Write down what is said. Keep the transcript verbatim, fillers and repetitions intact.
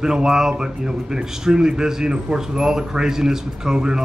Been a while, but you know, we've been extremely busy, and of course with all the craziness with COVID and all.